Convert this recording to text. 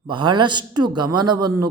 ಬಹಳಷ್ಟು ಗಮನವನ್ನು.